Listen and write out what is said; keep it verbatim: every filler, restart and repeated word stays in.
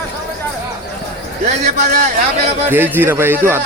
KG పది, యాభై. KG ఇరవై ఐదు.